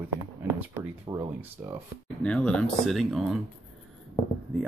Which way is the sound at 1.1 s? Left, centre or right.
Centre.